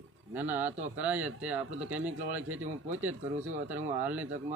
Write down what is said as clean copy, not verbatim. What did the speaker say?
ના ના, આ તો કરાય જ તે. આપણે તો કેમિકલવાળી ખેતી હું પોતે જ કરું છું. અત્યારે હું હાલની તકમાં.